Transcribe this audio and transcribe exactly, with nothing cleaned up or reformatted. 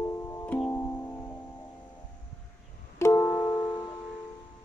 (no speech)